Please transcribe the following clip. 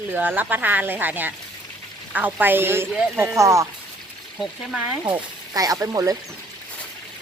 เหลือรับประทานเลยค่ะเนี่ย เอาไป เยอะแยะเลย หกห่อ หกใช่ไหม หกไก่เอาไปหมดเลย